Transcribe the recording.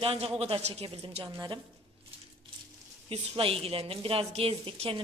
Ancak o kadar çekebildim canlarım. Yusuf'la ilgilendim. Biraz gezdik. Kendim.